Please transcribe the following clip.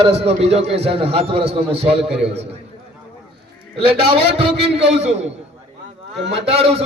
વર્ષનો બીજો કેસ અને 7 વર્ષનો હું સોલ્વ કર્યો છે. એટલે દાવો ઠોકીને કહું છું કે મટાડું છું.